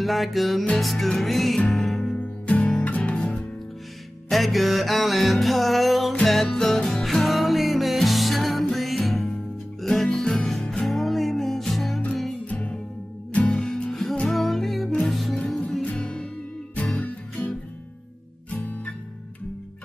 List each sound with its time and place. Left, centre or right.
0.0 s music: centre
2.1 s music: left
4.3 s music: centre
10.9 s music: centre
13.5 s music: centre
14.3 s music: centre
15.4 s music: left
16.0 s music: left
16.7 s music: left